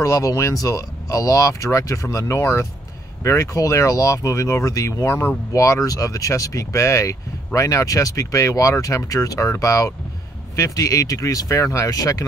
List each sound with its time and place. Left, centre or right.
0.0 s speech: left
5.1 s speech: left
5.5 s speech: left